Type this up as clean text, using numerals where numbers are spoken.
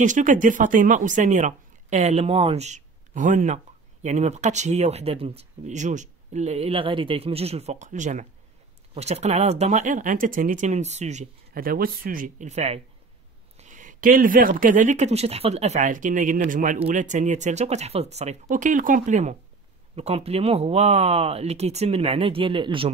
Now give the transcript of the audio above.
شنو كدير فاطمة وسميره؟ Elles mangent، هن، يعني ما بقاتش هي وحده بنت، جوج، إلى غير ذلك، من جوج الفوق الجمع. واش اتفقنا على الضمائر؟ انت تهنيتي من ال sujet، هذا هو ال sujet، الفاعل. كاين ال verbe كذلك، كتمشي تحفظ الأفعال، كاين قلنا المجموعة الأولى، الثانية، الثالثة، وكتحفظ التصريف. وكاين ال complément. ال complément هو اللي كيتم المعنى ديال الجملة.